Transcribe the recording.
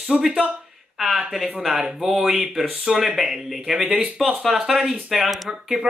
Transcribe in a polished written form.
Subito a telefonare voi persone belle che avete risposto alla storia di Instagram che